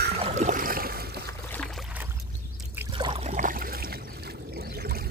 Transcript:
(no speech)